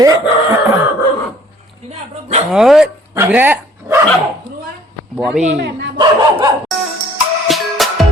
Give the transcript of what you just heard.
હવે ઉભરે બોબી.